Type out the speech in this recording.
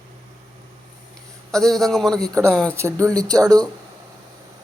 అదేవిధంగా మనకి ఇక్కడ షెడ్యూల్డ్ ఇచ్చాడు.